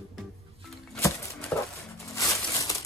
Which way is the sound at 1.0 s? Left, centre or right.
Centre.